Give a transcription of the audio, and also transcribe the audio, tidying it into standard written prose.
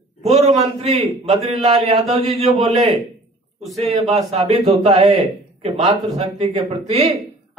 पूर्व मंत्री बद्रीलाल यादव जी जो बोले, उससे ये बात साबित होता है कि मातृशक्ति के प्रति।